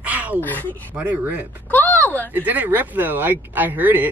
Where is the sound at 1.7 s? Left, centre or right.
Left.